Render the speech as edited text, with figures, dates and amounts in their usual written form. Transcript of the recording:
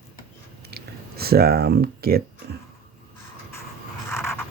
37.